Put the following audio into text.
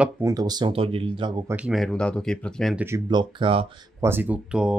Appunto possiamo togliere il drago Pachimera, dato che praticamente ci blocca quasi tutto